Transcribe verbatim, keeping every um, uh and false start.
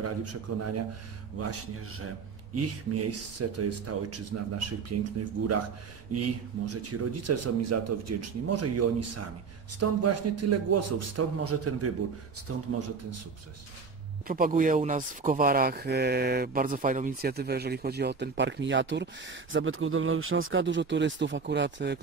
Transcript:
Nabrali przekonania właśnie, że ich miejsce to jest ta ojczyzna w naszych pięknych górach i może ci rodzice są mi za to wdzięczni, może i oni sami. Stąd właśnie tyle głosów, stąd może ten wybór, stąd może ten sukces. Propaguje u nas w Kowarach e, bardzo fajną inicjatywę, jeżeli chodzi o ten park miniatur zabytków Dolnego Śląska. Dużo turystów akurat, e,